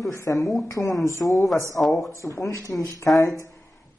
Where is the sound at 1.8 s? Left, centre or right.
Left.